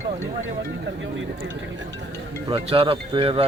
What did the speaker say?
ಅನಿವಾರ್ಯವಾಗಿ ಖರ್ಗೆ ಅವರು ಈ ರೀತಿ ಹೇಳಿಕೆಗಳು ಕೊಡ್ತಾರೆ. ಪ್ರಚಾರ.